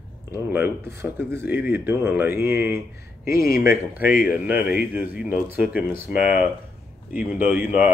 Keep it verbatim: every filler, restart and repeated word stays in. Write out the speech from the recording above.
And I'm like, what the fuck is this idiot doing? Like, he ain't, he ain't make him pay or nothing. He just, you know, took him and smiled, even though, you know,